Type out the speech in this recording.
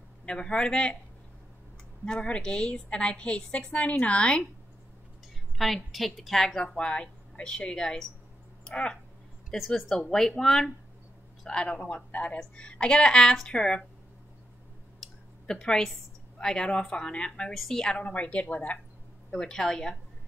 Never heard of it. Never heard of Gaze. And I paid $6.99. Trying to take the tags off why I show you guys. Ugh. This was the white one. So I don't know what that is. I gotta ask her the price I got off on it. My receipt, I don't know what I did with it. It would tell you.